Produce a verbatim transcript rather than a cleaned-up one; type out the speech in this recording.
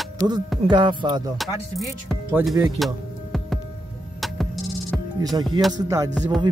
Tudo engarrafado, ó. Para esse vídeo. Pode ver aqui, ó. Isso aqui é a cidade, desenvolvimento.